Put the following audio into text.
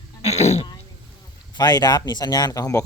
ไฟดับนี่สัญญาณก็บ่